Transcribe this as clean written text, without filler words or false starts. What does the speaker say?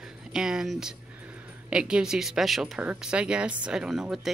and it gives you special perks, I guess. I don't know what they